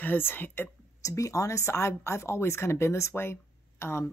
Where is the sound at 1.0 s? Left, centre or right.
Left.